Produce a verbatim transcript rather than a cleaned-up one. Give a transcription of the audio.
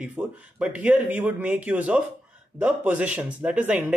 four. But here we would make use of the positions, that is the index.